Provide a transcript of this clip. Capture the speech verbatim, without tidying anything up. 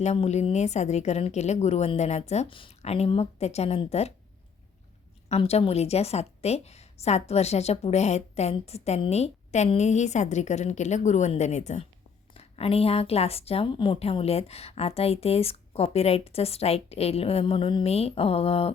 मुलींनी सादरीकरण केलं गुरुवंदनाचं. आणि मग त्याच्यानंतर आमच्या मुली ज्या सात ते सात वर्षाच्या पुढे आहेत त्यांचं त्यांनी त्यांनीही सादरीकरण केलं गुरुवंदनेचं. आणि ह्या क्लासच्या मोठ्या मुली आहेत. आता इथे कॉपीराईटचं स्ट्राईक येईल म्हणून मी.